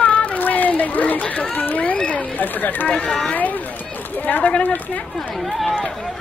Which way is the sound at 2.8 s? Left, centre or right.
Left.